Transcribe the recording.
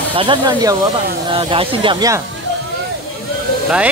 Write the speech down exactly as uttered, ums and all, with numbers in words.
Là rất là nhiều các bạn gái xinh đẹp nhá. Đấy.